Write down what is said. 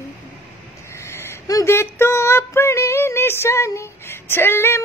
दे तू अपनी निशानी, छल्ले।